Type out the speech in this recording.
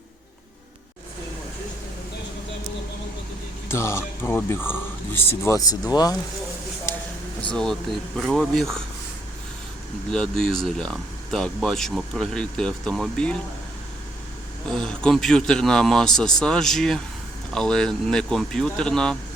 Так, пробіг 222. Золотий пробіг для дизеля. Так, бачимо прогрітий автомобіль. Комп'ютерна маса сажі, але не комп'ютерна.